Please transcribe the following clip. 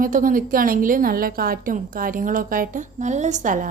സമയത്തൊക്കെ നിൽക്കുകയാണെങ്കിൽ നല്ല കാറ്റും കാര്യങ്ങളൊക്കെ ആയിട്ട് നല്ല സ്ഥലമാണ്.